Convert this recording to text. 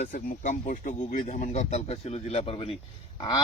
मुक्काम पोस्ट गुगळी, धामणगाव, तालुका सेलू, जिल्हा परभणी.